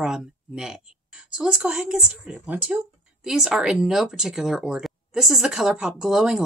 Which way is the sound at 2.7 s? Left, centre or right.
Right.